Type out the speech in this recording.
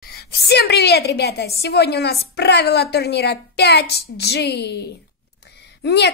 Всем привет, ребята! Сегодня у нас правила турнира 5G. Мне